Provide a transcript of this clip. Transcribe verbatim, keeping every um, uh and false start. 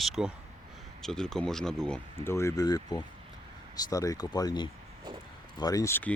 Wszystko, co tylko można było. Doły były po starej kopalni Waryński.